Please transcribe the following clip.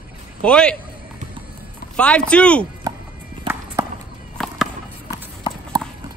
Point. 5-2.